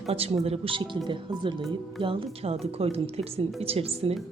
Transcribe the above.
Açmaları bu şekilde hazırlayıp yağlı kağıdı koydum tepsinin içerisine.